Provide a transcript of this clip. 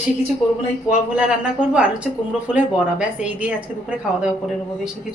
বেশি কিছু করবো না, এই পোয়া ভোলা রান্না করবো আর হচ্ছে কুমড়ো ফুলের বড়া, ব্যাস এই দিয়ে আজকে দুপুরে খাওয়া দাওয়া করে নেবো, বেশি কিছু।